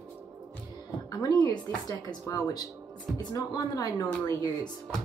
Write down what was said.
I'm going to use this deck as well, which is not one that I normally use.